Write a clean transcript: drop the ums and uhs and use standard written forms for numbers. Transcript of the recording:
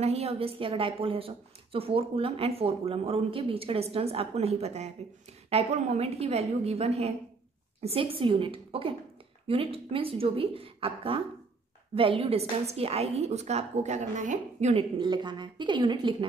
ही है ऑब्वियसली अगर डाइपोल है। So 4 coulomb and 4 coulomb और उनके बीच का डिस्टेंस आपको नहीं पता है। अभी डाइपोल मोमेंट की वैल्यू गिवन है 6 unit. Okay, unit means जो भी आपका वैल्यू डिस्टेंस की आएगी उसका आपको क्या करना है, यूनिट लिखाना है, ठीक है, यूनिट लिखना है।